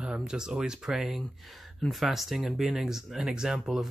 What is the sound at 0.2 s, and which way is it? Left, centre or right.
Speech, centre.